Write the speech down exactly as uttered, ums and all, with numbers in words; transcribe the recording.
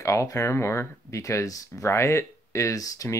All Paramore, because Riot is to me.